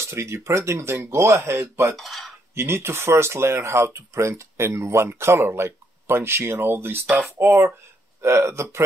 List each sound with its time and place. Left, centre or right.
0.0 s speech: right
2.0 s speech: centre
2.5 s speech: right
8.2 s speech: right